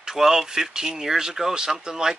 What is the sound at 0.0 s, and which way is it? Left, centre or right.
Speech, centre.